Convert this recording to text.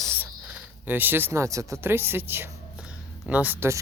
16:30. У нас.